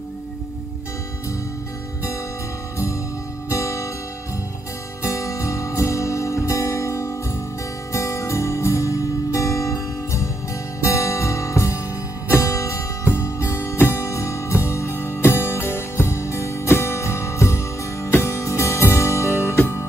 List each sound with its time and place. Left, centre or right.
3.5 s music: left
5.0 s music: left